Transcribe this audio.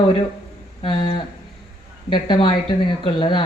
ഒരു ഘട്ടമായിട്ട് നിങ്ങൾക്കുള്ളതാണ്.